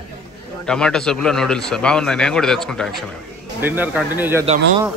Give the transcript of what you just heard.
టమాటా సూప్లో noodles బాగున్నాయి, నేను కూడా తెచ్చుకుంటాను యాక్చువల్గా. డిన్నర్ కంటిన్యూ చేద్దాము.